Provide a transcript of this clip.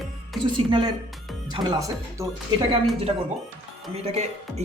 কিছু সিগন্যালের ঝামেলা আছে। তো এটাকে আমি যেটা করব, আমি এটাকে।